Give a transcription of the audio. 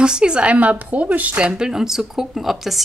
Muss ich es einmal Probe stempeln, um zu gucken, ob das